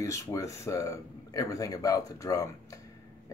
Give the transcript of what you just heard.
With everything about the drum.